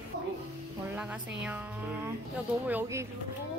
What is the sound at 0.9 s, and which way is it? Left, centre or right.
Music, centre.